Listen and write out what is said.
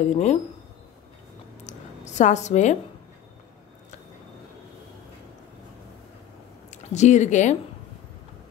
ಇದ್ದೀನಿ. ಸಾಸಿವೆ, ಜೀರಿಗೆ.